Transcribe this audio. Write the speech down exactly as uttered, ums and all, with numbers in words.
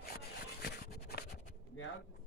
Yeah, I'll just.